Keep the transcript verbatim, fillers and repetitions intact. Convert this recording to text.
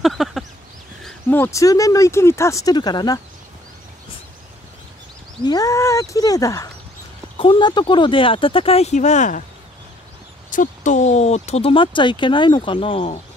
もう中年の域に達してるからな。いやー、綺麗だ。こんなところで暖かい日はちょっととどまっちゃいけないのかな。